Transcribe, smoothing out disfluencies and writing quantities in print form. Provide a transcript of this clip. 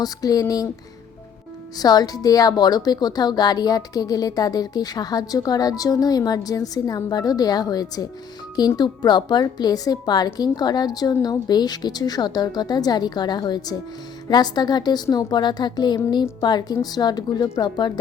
Cleaning, salt দেয়া, বরফে কোথাও গাড়ি আটকে গেলে তাদেরকে সাহায্য করার জন্য এমার্জেন্সি নাম্বারও দেয়া হয়েছে। কিন্তু প্রপার প্লেসে পার্কিং করার জন্য বেশ কিছু সতর্কতা জারি করা হয়েছে। রাস্তাঘাটে স্নো পড়া থাকলে এমনি পার্কিং স্লটগুলো প্রপার।